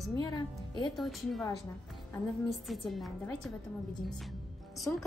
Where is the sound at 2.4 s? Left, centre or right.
Centre.